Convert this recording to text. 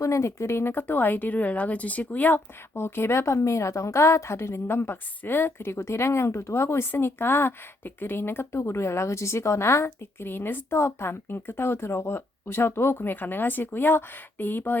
분은 댓글에 있는 카톡 아이디로 연락을 주시고요. 뭐 개별 판매라던가 다른 랜덤 박스 그리고 대량양도도 하고 있으니까 댓글에 있는 카톡으로 연락을 주시거나 댓글에 있는 스토어팜 링크 타고 들어오셔도 구매 가능하시고요. 네이버.